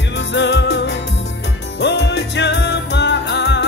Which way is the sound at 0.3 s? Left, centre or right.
Left.